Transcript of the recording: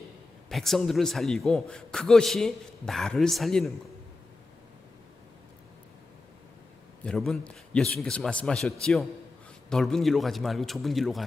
백성들을 살리고 그것이 나를 살리는 것. 여러분, 예수님께서 말씀하셨지요. 넓은 길로 가지 말고 좁은 길로 가라.